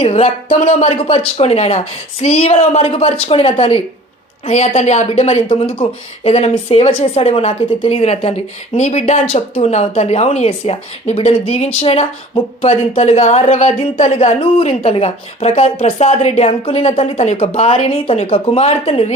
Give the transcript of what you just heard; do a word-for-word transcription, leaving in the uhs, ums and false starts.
రక్తంలో మరుగుపరుచుకోండి నాయన, స్లీవలో మరుగుపరుచుకోండి నా తండ్రి. అయ్యా తండ్రి, ఆ బిడ్డ మరి ఇంత ముందుకు ఏదైనా మీ సేవ చేశాడేమో నాకైతే తెలియదు నా తండ్రి. నీ బిడ్డ అని చెప్తూ ఉన్నావు తండ్రి. అవును ఏసియా, నీ బిడ్డను దీవించినైనా ముప్పదింతలుగా, అరవదింతలుగా, నూరింతలుగా ప్రకా ప్రసాద్ రెడ్డి అంకులిన తండ్రి, తన యొక్క భార్యని, తన యొక్క కుమార్తెని.